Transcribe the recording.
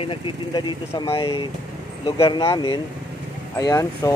Nagtitinda dito sa may lugar namin. Ayan, so.